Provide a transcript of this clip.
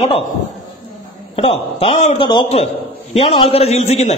കേട്ടോ കേട്ടോ, താനാ ഇവിടുത്തെ ഡോക്ടർ. നീയാണോ ആൾക്കാരെ ചികിത്സിക്കുന്നത്?